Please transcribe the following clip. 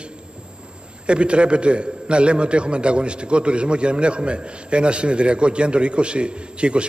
Επιτρέπεται να λέμε ότι έχουμε ανταγωνιστικό τουρισμό και να μην έχουμε ένα συνεδριακό κέντρο 20 και